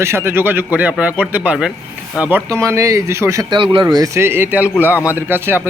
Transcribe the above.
সাথে যোগাযোগ করে আপনারা করতে পারবেন। বর্তমানে এই যে সরিষার তেলগুলো রয়েছে, এই তেলগুলো আমাদের কাছে আপনি